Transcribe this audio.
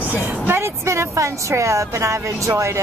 But it's been a fun trip and I've enjoyed it.